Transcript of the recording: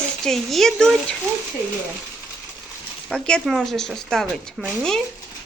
Ще їдуть. Пакет можеш оставити мені.